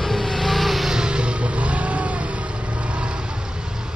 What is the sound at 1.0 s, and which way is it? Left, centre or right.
Vehicle, right.